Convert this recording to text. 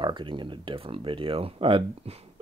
Marketing in a different video. I